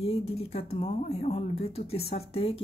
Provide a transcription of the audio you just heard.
Délicatement et enlever toutes les saletés.